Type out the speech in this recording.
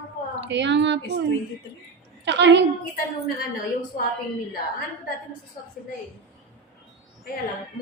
Pa. Kaya nga po eh. S23. Tsaka hindi, Itanong na ano, yung swapping nila. Ang alam ko dati masuswap sila eh. Kaya lang,